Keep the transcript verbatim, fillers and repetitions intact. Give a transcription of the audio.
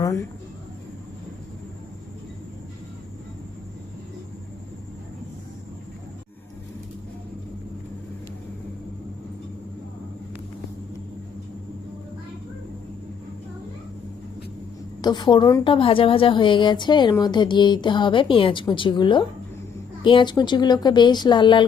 তো ফোড়নটা ভাজা ভাজা হয়ে গেছে, এর মধ্যে দিয়ে দিতে হবে পেঁয়াজ কুচিগুলো। পেঁয়াজ কুচিগুলোকে বেশ লাল লাল।